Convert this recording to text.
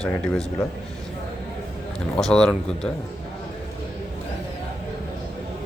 ডিভাইসগুলো অসাধারণ কিন্তু, হ্যাঁ।